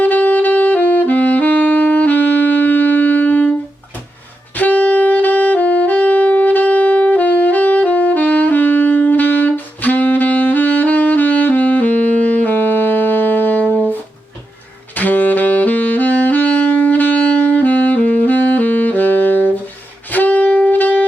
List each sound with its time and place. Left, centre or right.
0.0 s saxophone: left
4.5 s saxophone: left
14.9 s saxophone: left
20.1 s music: left